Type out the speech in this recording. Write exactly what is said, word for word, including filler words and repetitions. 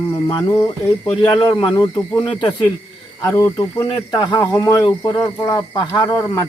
মানুহ, এই পৰিয়ালৰ মানুহ টোপনিত আছিল আৰু টোপনিত থকা সময় ওপৰৰ পৰা পাহাৰৰ মাটি।